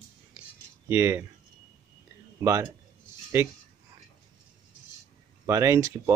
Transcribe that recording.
ये 12 इंच की।